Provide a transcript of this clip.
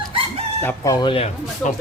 จับกองให้แล้ว